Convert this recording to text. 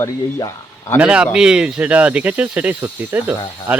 এই মানে আপনি সেটা দেখেছেন, সেটাই সত্যি, তাই তো? হ্যাঁ। আর।